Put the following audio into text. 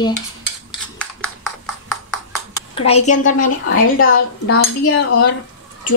कढ़ाई के अंदर मैंने ऑयल डाल दिया और।